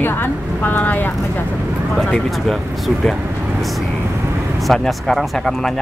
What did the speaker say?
Palangkaraya Mbak Dewi juga sudah bersih. Saatnya sekarang saya akan menanya.